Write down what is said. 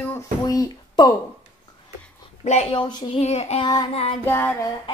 2, 3, 4. Black Yoshi here, and I got a.